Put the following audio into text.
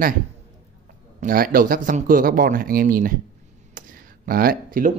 Này. Đấy, đầu rắc răng cưa carbon này, anh em nhìn này. Đấy, thì lúc